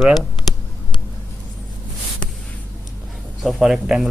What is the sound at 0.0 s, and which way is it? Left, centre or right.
Speech, centre.